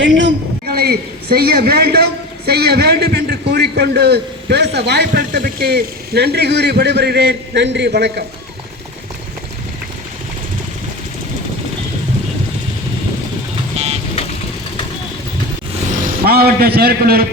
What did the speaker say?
இன்னும் செய்ய வேண்டும், செய்ய வேண்டும் என்று கூறிக்கொண்டு பேச வாய்ப்பளித்தமைக்கு நன்றி கூறி விடைபெறுகிறேன். நன்றி, வணக்கம். மாவட்ட செயற்குழு.